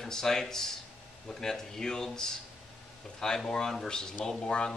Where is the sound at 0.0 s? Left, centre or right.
Centre.